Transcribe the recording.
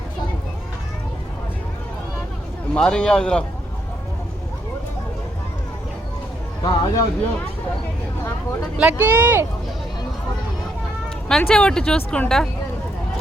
मारेंगे इधर। आ जाओ जियो। లక్కీ, మంచిగా కొట్టు చూసుకుంటా.